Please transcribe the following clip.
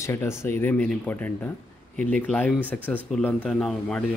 Status ಇದೇ main important. ಇಲ್ಲಿ climbing successful ಅಂತ ನಾವು ಮಾಡಿದ್ವಿ.